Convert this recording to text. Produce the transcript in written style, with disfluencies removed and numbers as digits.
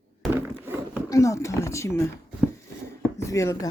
No to lecimy z wielga.